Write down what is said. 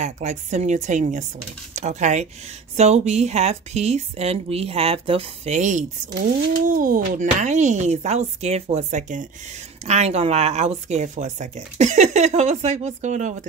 Like simultaneously. Okay, so we have peace and we have the fates. Ooh, nice. I was scared for a second. I ain't gonna lie, I was scared for a second. I was like, what's going on with